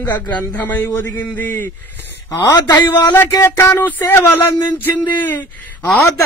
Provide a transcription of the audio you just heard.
గ్రంథమై ఒదిగింది. ఆ దైవాలకే తాను సేవలందించింది. ఆ.